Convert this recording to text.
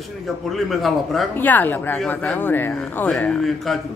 Είναι για πολύ μεγάλα πράγματα. Για άλλα πράγματα, ωραία, ωραία. Δεν είναι κάτι.